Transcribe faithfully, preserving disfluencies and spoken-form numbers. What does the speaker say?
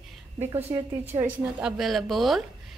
Because your teacher is not available.